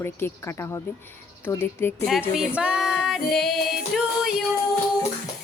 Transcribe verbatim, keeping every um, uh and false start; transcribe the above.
করে কেক কাটা হবে। তো দেখতে দেখতে বেজেও Happy গেছে। Birthday to you.